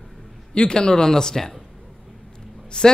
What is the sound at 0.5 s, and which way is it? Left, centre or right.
A man's voice, left.